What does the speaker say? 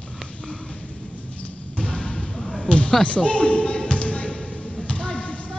Pumasok.